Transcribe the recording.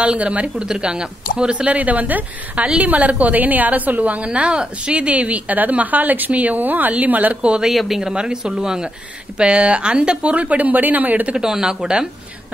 மாதிரி கொடுத்துருக்காங்க. ஒரு சிலர் இதை வந்து அல்லி மலர் கோதைன்னு யார சொல்லுவாங்கன்னா ஸ்ரீதேவி, அதாவது மகாலட்சுமியவும் அல்லி மலர் கோதை அப்படிங்கிற மாதிரி சொல்லுவாங்க. இப்ப அந்த பொருள் படும்படி நம்ம எடுத்துக்கிட்டோம்னா கூட